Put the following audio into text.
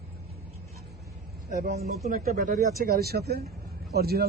এবং নতুন একটা ব্যাটারি আছে গাড়ির সাথে, অরিজিনাল।